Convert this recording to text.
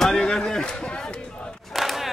Mario Garcia.